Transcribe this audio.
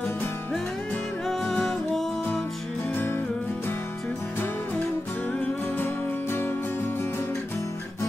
That I want you to come to.